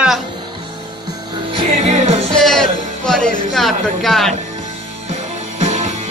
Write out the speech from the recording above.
The king is dead, but he's not forgotten.